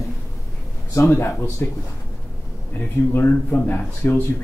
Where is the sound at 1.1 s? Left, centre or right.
Left.